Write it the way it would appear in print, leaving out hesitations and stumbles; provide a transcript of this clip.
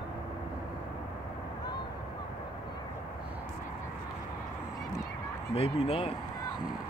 Maybe not.